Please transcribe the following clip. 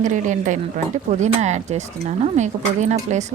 Ingredient అయినటువంటి పుదీనా add చేస్తున్నాను. మీకు పుదీనా ప్లేస్లో